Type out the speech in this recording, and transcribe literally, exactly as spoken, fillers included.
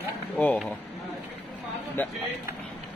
ઓહો.